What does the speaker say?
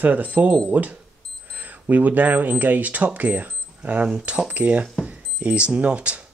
Further forward, we would now engage top gear, and top gear is not